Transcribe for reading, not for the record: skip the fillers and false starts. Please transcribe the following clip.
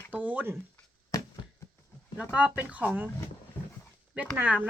ตูน แล้วก็เป็นของ เวียดนาม